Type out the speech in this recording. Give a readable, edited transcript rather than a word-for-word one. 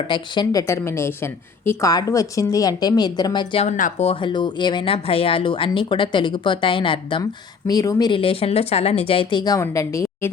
Protection, determination. ఈ card వచ్చింది అంటే మీ ఇద్దరి మధ్య ఉన్న అపోహలు, ఏవైనా భయాలు అన్నీ కూడా తొలగిపోతాయని అర్థం. మీరు మీ రిలేషన్లో చాలా నిజాయితీగా ఉండండి.